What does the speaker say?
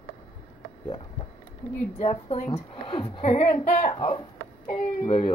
Yeah. You definitely heard that? Okay. Maybe.